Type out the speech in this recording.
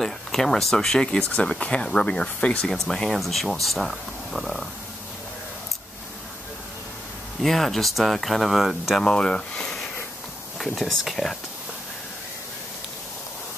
The camera is so shaky, it's because I have a cat rubbing her face against my hands and she won't stop. But, yeah, just kind of a demo to... Goodness, cat.